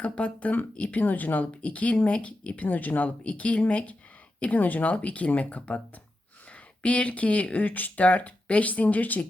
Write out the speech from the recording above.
Kapattım. İpin ucunu alıp 2 ilmek, ipin ucunu alıp 2 ilmek, ipin ucunu alıp 2 ilmek kapattım. 1, 2, 3, 4, 5 zincir çekiyorum.